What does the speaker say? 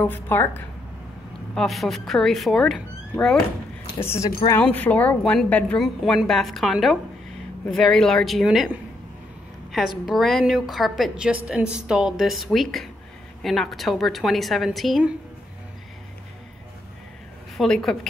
Grove Park off of Curry Ford Road. This is a ground floor, one bedroom, one bath condo. Very large unit. Has brand new carpet just installed this week in October 2017. Fully equipped.